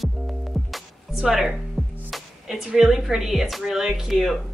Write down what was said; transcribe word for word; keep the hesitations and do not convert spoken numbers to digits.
Sweater. It's really pretty, it's really cute.